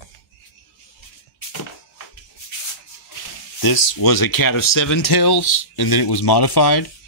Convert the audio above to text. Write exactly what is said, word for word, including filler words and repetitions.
This was a cat of seven tails, and then it was modified.